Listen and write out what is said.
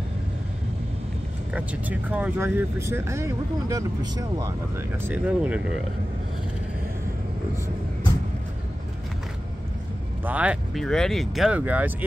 Got your two cars right here for sale. Hey, we're going down the for sale line, I think. I see another one in there. Buy it, be ready, and go, guys.